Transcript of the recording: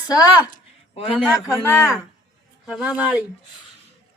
ખમા ખમા ખમા માળી.